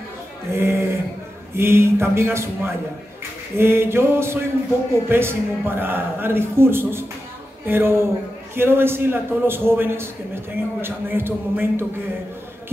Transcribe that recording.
Y también a Sumaya. Yo soy un poco pésimo para dar discursos, pero quiero decirle a todos los jóvenes que me estén escuchando en estos momentos que